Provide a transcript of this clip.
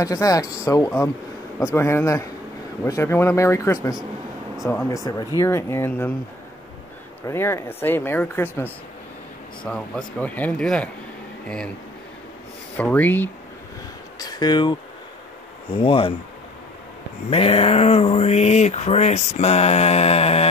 I just asked. So, let's go ahead and wish everyone a Merry Christmas. So I'm going to sit right here and say Merry Christmas. So let's go ahead and do that. In 3, 2, 1. Merry Christmas!